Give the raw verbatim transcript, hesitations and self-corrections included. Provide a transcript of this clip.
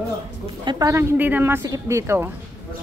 Ay, parang hindi na masikip dito.